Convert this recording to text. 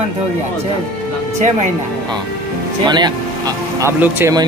Month हो गया, 6 महीना। हाँ, माने आप लोग 6 महीने।